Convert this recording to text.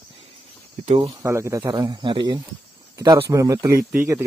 Itu kalau kita cara nyariin, kita harus benar-benar teliti ketika.